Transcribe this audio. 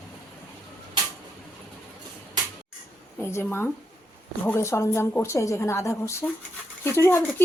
এই যে মা ভোগের সরঞ্জাম করছে, এই যে এখানে আধা ঘষছে। খিচুড়ি হবে তো কি?